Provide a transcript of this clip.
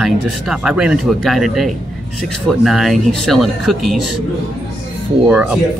Kinds of stuff. I ran into a guy today, 6'9". He's selling cookies for a